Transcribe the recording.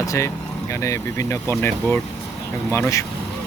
আছে, এখানে বিভিন্ন পণ্যের বোর্ড এবং মানুষ।